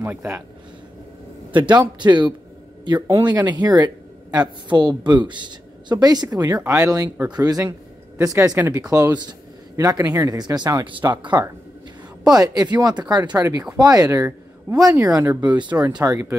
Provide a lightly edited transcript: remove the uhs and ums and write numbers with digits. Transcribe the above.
Like that. The dump tube, you're only going to hear it at full boost. So basically when you're idling or cruising, this guy's going to be closed. You're not going to hear anything. It's going to sound like a stock car. But if you want the car to try to be quieter when you're under boost or in target boost,